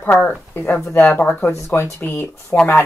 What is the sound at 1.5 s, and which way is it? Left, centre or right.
Speech, left.